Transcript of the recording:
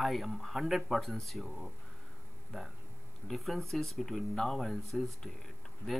I am 100% sure that differences between now and sysdate, there